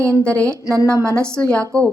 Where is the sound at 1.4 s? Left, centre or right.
Centre.